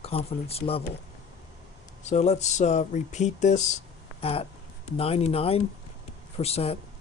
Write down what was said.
confidence level. So let's repeat this at 99%